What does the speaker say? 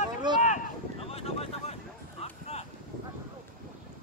Давай, давай, давай.